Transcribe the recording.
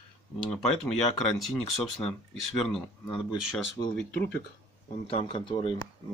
Поэтому я карантинник, собственно, и свернул. Надо будет сейчас выловить трупик, он там, который.